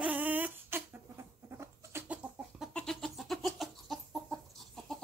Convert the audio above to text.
(no speech)